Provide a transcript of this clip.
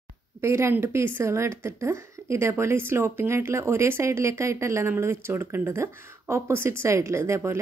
അപ്പോൾ ഈ രണ്ട് പീസുകൾ എടുത്തിട്ട് ഇതേപോലെ ഈ സ്ലോപ്പിംഗ് ആയിട്ടുള്ള ഒരേ സൈഡിലേക്കായിട്ടല്ല നമ്മൾ വെച്ച് കൊടുക്കേണ്ടത്, ഓപ്പോസിറ്റ് സൈഡിൽ ഇതേപോലെ.